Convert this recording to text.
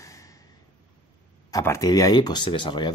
A partir de ahí, pues se desarrolla.